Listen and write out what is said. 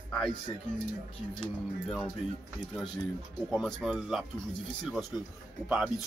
Ayisyen ki vin nan yon peyi etranje, o kòmansman l ap toujou difisil paske ou pa abitye.